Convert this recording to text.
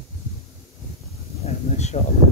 ما شاء الله.